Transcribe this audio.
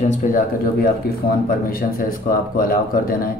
पे जाकर जो भी आपकी फ़ोन परमिशन है इसको आपको अलाउ कर देना है।